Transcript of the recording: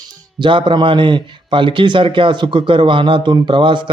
ज्याप्रमाणे पालखीसारख्या सुखकर वाहनातून प्रवास.